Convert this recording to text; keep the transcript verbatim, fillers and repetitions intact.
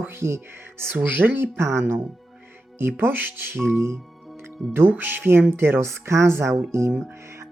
Służyli Panu i pościli. Duch Święty rozkazał im,